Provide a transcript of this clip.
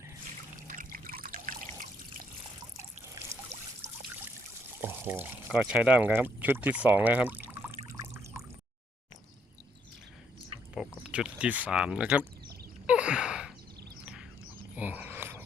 โอ้โห ก็ใช้ได้เหมือนกันครับ ชุดที่สองแล้วครับ พบกับชุดที่สามนะครับ โอ้